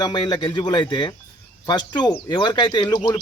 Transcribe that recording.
ఇండ్లకు ఎలిజిబుల్ అయితే ఫస్ట్ ఎవరికైతే ఇల్లు కూలి.